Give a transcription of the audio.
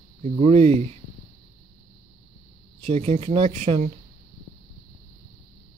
Agree. Checking connection.